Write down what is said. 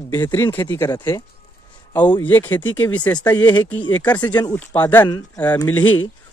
बेहतरीन खेती करत हे। और ये खेती के विशेषता ये है कि एकर से जन उत्पादन मिलही।